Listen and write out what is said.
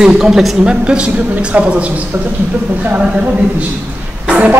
Ces complexes immuns peuvent subir une extravasation, c'est-à-dire qu'ils peuvent entrer à l'intérieur des tissus. Ce n'est pas